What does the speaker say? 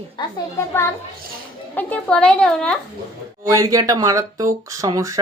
আচ্ছা, এটা পার, এটা পড়াই দাও না। তো এদিকে একটা মারাত্মক সমস্যা।